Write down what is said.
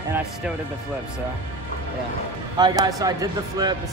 And I still did the flip, so yeah. All right guys, so I did the flip.